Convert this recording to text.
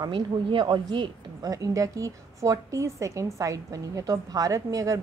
शामिल हुई है और ये इंडिया की 42nd site बनी है। तो अब भारत में अगर